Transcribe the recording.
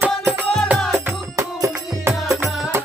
মন গড়া দুঃখ মিয়া।